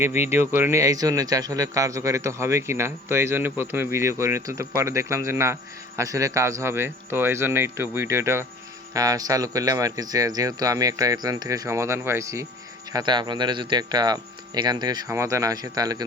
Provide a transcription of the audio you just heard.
Video করে নিই এই জন্য যে আসলে কার্যকারিতা হবে কি না, তো এই জন্য প্রথমে ভিডিও করে নিই। তো পরে দেখলাম যে না, আসলে কাজ হবে। তো এই জন্য একটু ভিডিওটা চালু করলাম আর কি, যেহেতু আমি একটা এখান থেকে সমাধান পাইছি, সাথে আপনাদের যদি একটা এখান থেকে সমাধান আসে তাহলে কিন্তু।